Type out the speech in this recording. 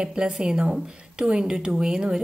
A plus A എന്നാവും, 2 into 2a എന്ന് വരും.